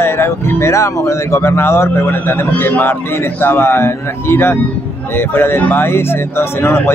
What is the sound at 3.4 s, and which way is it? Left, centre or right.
A man's voice, left.